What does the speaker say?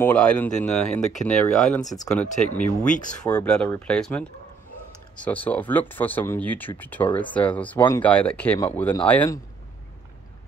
Small island in the Canary Islands. It's going to take me weeks for a bladder replacement. So I sort of looked for some YouTube tutorials. There was one guy that came up with an iron.